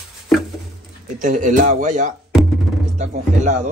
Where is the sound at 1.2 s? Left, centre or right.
Right.